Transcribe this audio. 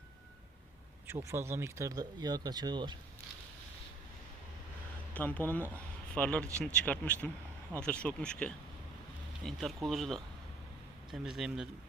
Çok fazla miktarda yağ kaçağı var. Tamponumu farlar için çıkartmıştım. Hazır sokmuşken intercooler'ı da temizleyeyim dedim.